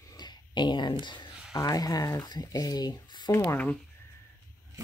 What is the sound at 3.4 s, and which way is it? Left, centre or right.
Speech, left.